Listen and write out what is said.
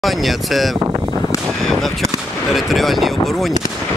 Це навчання по територіальній обороні.